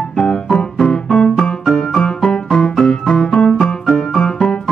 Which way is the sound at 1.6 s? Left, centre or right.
Centre.